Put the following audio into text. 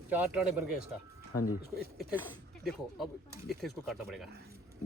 चार टाणे बन गए इसका। हाँ जी। इसको इतने देखो, अब इतने इसको काटना पड़ेगा।